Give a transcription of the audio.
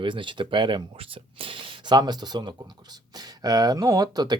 Визначити переможця. Саме стосовно конкурсу. Ну, от.